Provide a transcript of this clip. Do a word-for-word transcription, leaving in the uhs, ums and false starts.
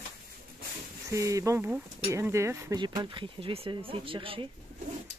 C'est bambou et M D F, mais j'ai pas le prix. Je vais essayer de chercher.